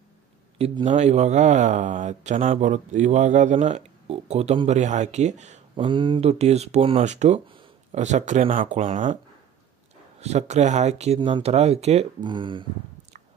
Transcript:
ಇದನ್ನ ಇವಾಗ ಚೆನ್ನಾಗಿ ಬರುತ್ತೆ. ಇವಾಗ ಅದನ್ನು ಕೊತ್ತಂಬರಿ ಹಾಕಿ 1 ಟೀ ಸ್ಪೂನಷ್ಟು ಸಕ್ಕರೆನ ಹಾಕ್ಕೊಳ್ಳೋಣ. ಸಕ್ಕರೆ ಹಾಕಿದ ನಂತರ ಅದಕ್ಕೆ.